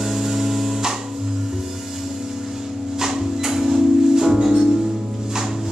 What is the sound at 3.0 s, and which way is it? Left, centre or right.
Music, centre.